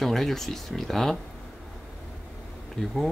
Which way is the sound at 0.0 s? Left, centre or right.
Centre.